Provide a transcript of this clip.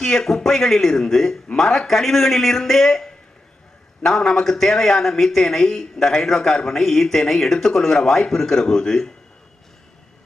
குப்பைகளில் இருந்து, மரக்கழிவுகளில் இருந்தே நாம் நமக்கு தேவையான மீத்தேனை, இந்த ஹைட்ரோ கார்பனை, ஈத்தேனை எடுத்துக்கொள்கிற வாய்ப்பு இருக்கிற போது.